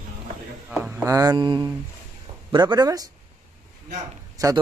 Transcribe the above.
Tahan berapa dah, Mas? 1.